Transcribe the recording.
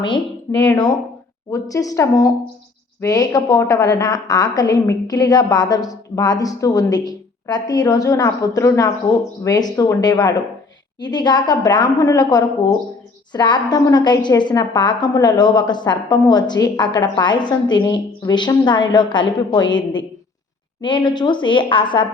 నేను ఉచ్ఛిష్టము వేయకపోవటం వలన ఆకలి మిక్కిలిగా బాధిస్తూ ఉంది. ప్రతిరోజు నా పుత్రుడు నాకు వేస్తూ ఉండేవాడు. ఇదిగాక బ్రాహ్మణుల కొరకు శ్రాద్ధమునకై చేసిన పాకములలో ఒక సర్పము వచ్చి అక్కడ పాయసం తిని విషం దానిలో కలిపిపోయింది. నేను చూసి ఆ సర్ప.